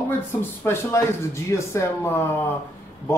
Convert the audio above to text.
With some specialized GSM.